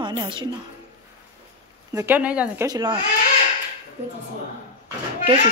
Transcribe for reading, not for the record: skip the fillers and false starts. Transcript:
Nè xin nó. Rồi kéo này ra rồi kéo chị lo. Kéo chị.